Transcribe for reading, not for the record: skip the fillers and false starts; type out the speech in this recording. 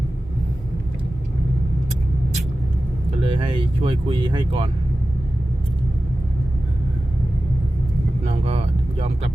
ก็เลยให้ช่วยคุยให้ก่อน น้องก็ยอมกลับ